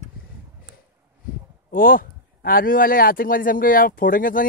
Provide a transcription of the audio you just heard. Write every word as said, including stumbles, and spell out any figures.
ओ army वाले आतंकवादी समझो यहाँ फोड़ेंगे तो नहीं।